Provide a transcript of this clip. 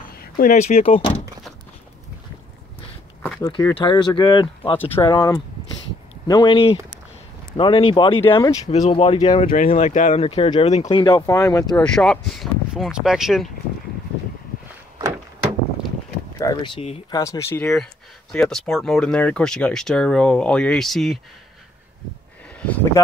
Really nice vehicle. Look here, tires are good. Lots of tread on them. Not any body damage, visible body damage or anything like that. Undercarriage, everything cleaned out fine. Went through our shop, full inspection. Driver's seat, passenger seat here. So you got the sport mode in there. Of course, you got your stereo, all your AC. Like that.